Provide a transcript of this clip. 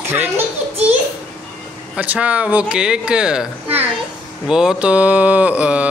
खाने की चीज। अच्छा वो केक। हाँ। वो तो।